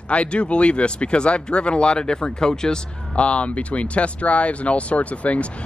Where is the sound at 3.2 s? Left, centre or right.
Left.